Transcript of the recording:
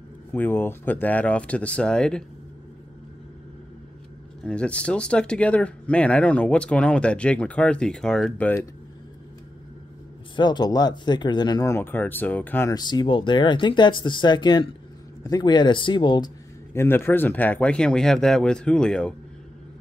We will put that off to the side. And is it still stuck together? Man, I don't know what's going on with that Jake McCarthy card, but it felt a lot thicker than a normal card. So Connor Seabold there. I think that's the second. I think we had a Seabold in the Prism pack. Why can't we have that with Julio?